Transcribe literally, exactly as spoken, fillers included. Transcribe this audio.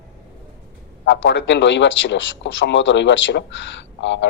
তারপরের দিন রবিবার ছিল, খুব সম্ভবত রবিবার ছিল। আর।